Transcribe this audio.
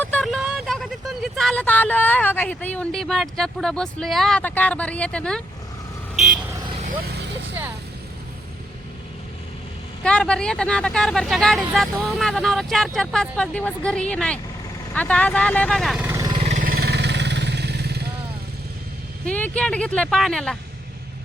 उतरलो तेव्हा तिथून जी चालत आलोय. हो का, इथं येऊन डीमार्टच्या पुढे बसलोय. आता कारभार येते ना, कारभार येते ना, आता कारभारच्या गाडीत जातो. माझा नवरा 4-4 5-5 दिवस घरी ये नाही. आता आज आलाय बघा. हे केंड घेतलंय पाण्याला.